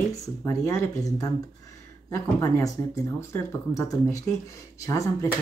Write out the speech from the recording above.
Sunt Maria, reprezentant la compania Snap din Austria, după cum toată lumea știe, și azi am preferat.